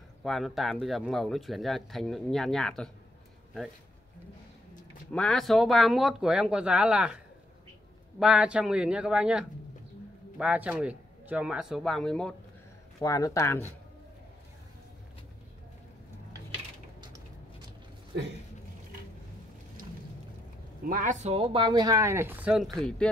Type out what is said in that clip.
Hoa nó tàn, bây giờ màu nó chuyển ra thành nhạt nhạt rồi. Đấy. Mã số 31 của em có giá là 300.000 nhé các bác nhé. 300.000 cho mã số 31. Hoa nó tàn. Mã số 32 này, sơn thủy tiên.